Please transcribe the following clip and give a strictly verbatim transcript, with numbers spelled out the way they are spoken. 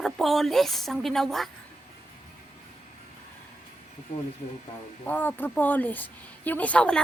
Propolis ang ginawa. Propolis ba yung tawag doon? Oh, propolis. Yung isa wala.